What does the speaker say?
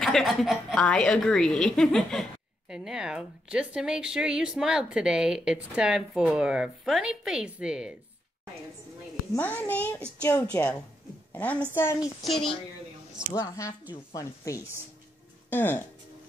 I agree. And now, just to make sure you smiled today, it's time for Funny Faces. My name is JoJo, and I'm a Siamese kitty, so I don't have to do a funny face.